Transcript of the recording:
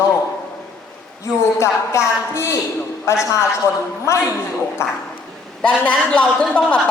โลก อยู่กับการที่ประชาชนไม่มีโอกาส ดังนั้นเราถึงต้องมา